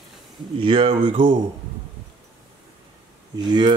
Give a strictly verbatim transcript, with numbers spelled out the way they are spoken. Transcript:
Here we go. Here.